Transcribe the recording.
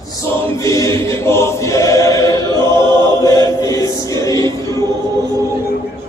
Som virker på fjell over fiskerik fjord.